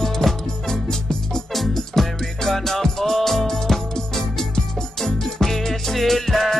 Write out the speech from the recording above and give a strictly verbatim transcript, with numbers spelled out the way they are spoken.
American above to A C.